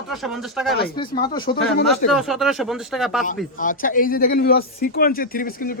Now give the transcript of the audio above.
1750 টাকায় ভাই। পিস মাত্র 1750 টাকা। মাত্র 1750 টাকা 5 পিস। আচ্ছা, এই যে দেখেন ভিউয়ার্স, সিকোয়েন্সের থ্রি পিস কিন্তু।